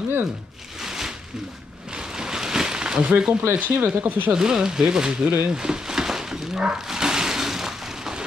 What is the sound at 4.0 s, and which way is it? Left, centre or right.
Speech, right.